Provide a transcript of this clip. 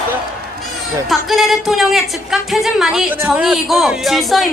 박근혜 대통령의 즉각 퇴진만이 정의이고 질서입니다.